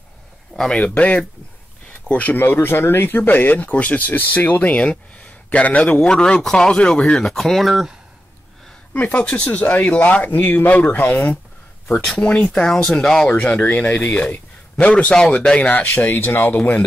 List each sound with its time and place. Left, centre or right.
0.6 s speech: centre
8.9 s speech: left
11.9 s speech: centre
12.8 s speech: centre
13.3 s speech: left
15.1 s speech: centre
15.8 s speech: left